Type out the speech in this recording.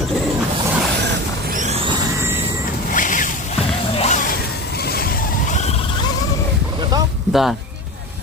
Готов? Да.